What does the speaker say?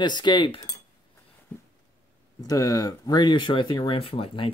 Escape, the radio show, I think it ran from like